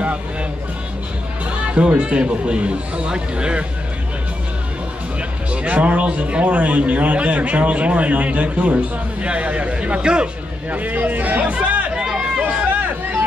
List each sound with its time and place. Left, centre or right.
1.4 s speech: right
5.5 s a man's voice: right
10.7 s speech: right
11.4 s chatter: right
12.0 s run: right
12.4 s a sound: right